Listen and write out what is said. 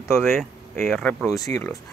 De reproducirlos.